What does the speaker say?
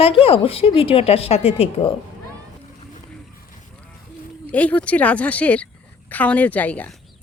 লাগে অবশ্যই ভিডিওটার সাথে থেকো। এই হচ্ছে রাজহাঁসের খাওয়ানোর জায়গা।